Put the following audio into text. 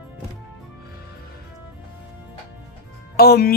Oh mio.